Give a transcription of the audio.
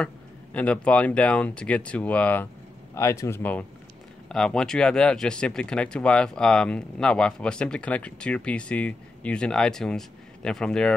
And the volume down to get to iTunes mode. Once you have that, just simply connect to Wi-Fi, not Wi-Fi, but simply connect to your PC using iTunes. Then from there,